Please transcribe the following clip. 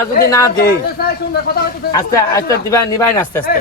যদি না দেই, আস্তে আস্তে দিবা, নিবাই না আস্তে আস্তে।